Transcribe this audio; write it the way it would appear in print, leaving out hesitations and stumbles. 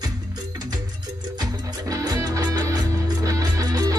(no speech)